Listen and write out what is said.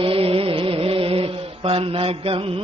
பனகம்.